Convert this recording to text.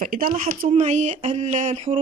فإذا لاحظتم معي الحروف.